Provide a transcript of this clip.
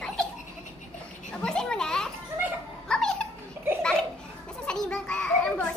Ubusin mo na. Mamaya. Bakit? Nasasaliban ka ang boses.